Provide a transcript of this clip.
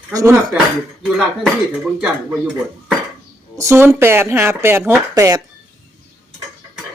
คันมาแปดนี่อยู่ล่างทันทีแต่เบิ่งจันทร์ว่าอยู่บน 08 58 68